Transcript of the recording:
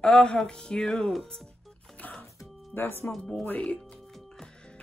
Oh, how cute. That's my boy.